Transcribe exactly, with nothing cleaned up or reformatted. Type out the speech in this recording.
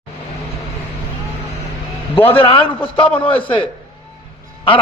বদের আইন উপস্থাপন হয়েছে। আর।